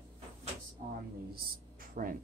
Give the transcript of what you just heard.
It's on these prints.